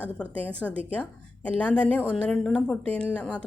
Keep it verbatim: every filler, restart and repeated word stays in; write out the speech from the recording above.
അത് പ്രത്യേകം ശ്രദ്ധിക്കുക. എല്ലാം തന്നെ ഒന്ന് രണ്ടെണ്ണം പൊട്ടിയതിൽ മാത്രം.